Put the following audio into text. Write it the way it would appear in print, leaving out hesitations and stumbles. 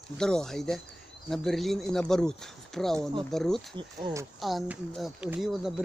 Дорога йде на Берлін і на Барут. Вправо на Барут, а вліво на Берлін.